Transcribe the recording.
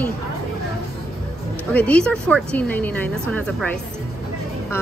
Okay, these are $14.99. This one has a price.